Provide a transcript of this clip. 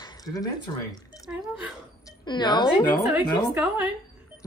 Didn't answer me. I don't know. No. Yes, no, I think so. It keeps going.